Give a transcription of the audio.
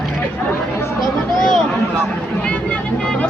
Let's go, Manong!